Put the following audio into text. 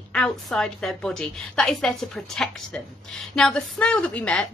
Outside of their body. That is there to protect them. Now the snail that we met,